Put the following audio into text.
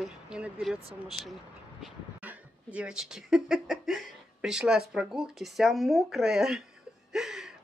Не наберется в машинку. Девочки, пришла с прогулки, вся мокрая.